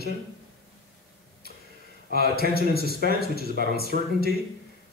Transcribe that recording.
Tension and suspense, which is about uncertainty.